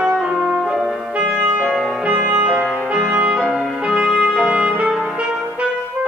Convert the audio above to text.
(no speech)